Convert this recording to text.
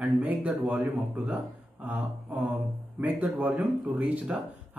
And make that volume up to the make that volume to reach the